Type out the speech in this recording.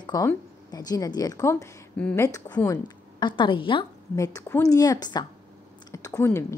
العجينة ديالكم ما تكون طرية ما تكون يابسة، تكون.